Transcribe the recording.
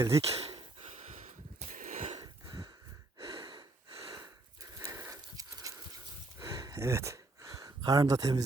Geldik. Evet. Karnı da temiz.